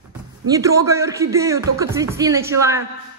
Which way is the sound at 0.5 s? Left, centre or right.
Centre.